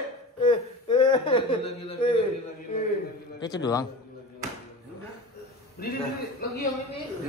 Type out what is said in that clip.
Itu doang. Berdiri, lagi yang ini.